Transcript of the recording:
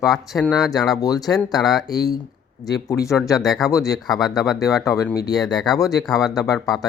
পাচ্ছেন না যারা বলছেন, তারা এই যে পরিচর্যা দেখাবো, যে খাবার দাবার দেওয়া টবের মিডিয়ায় দেখাবো, যে খাবার দাবার পাতা।